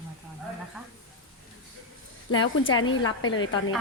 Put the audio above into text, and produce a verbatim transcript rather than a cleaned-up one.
มาทอนให้นะคะ แล้วกุญแจนี่รับไปเลยตอนนี้